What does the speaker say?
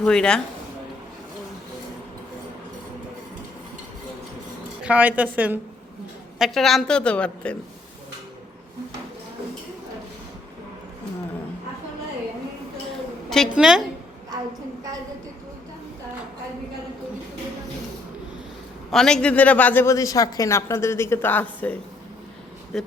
ভইরা খাওয়াইতেছেন, একটা রানতেও তো পারতেন। ঠিক না? অনেকদিন ধরে বাজে বাজে শাক খাই না, আপনাদের এদিকে তো আছে।